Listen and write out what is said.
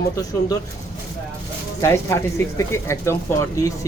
মতো সুন্দর। সাইজ 36 থেকে একদম 46।